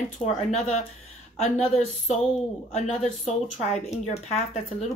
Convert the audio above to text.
Mentor, another soul tribe in your path that's a little